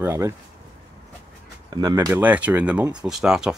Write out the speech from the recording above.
We're having. And then maybe later in the month we'll start off